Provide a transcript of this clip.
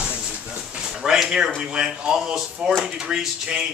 Right here we went almost 40 degrees change.